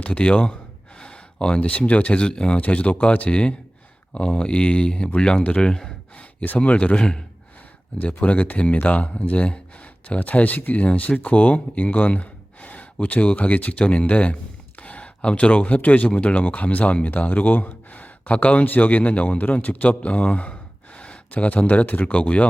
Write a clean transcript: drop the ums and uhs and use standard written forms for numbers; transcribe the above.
드디어 이제 심지어 제주도까지 이 물량들을, 이 선물들을 이제 보내게 됩니다. 이제 제가 차에 싣고 인근 우체국 가기 직전인데 아무쪼록 협조해 주신 분들 너무 감사합니다. 그리고 가까운 지역에 있는 영혼들은 직접 제가 전달해 드릴 거고요.